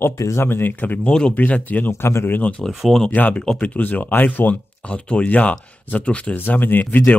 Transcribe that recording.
Opet za mene, kad bi morao birati jednu kameru u jednom telefonu, ja bi opet uzeo iPhone, ali to ja, zato što je za mene video.